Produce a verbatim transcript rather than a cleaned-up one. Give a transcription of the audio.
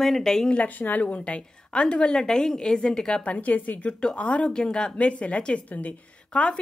Dyeing లక్షణాలు ఉంటాయి. అందువల్ల డైయింగ్ ఏజెంట్గా పనిచేసి జుట్టు ఆరోగ్యంగా మెరిసేలా చేస్తుంది. కాఫీ.